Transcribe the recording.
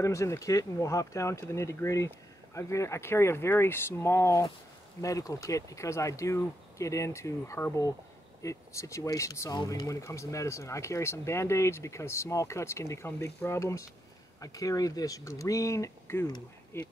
Items in the kit, and we'll hop down to the nitty gritty. I carry a very small medical kit because I do get into herbal situation solving when it comes to medicine. I carry some Band-Aids because small cuts can become big problems. I carry this green goo. It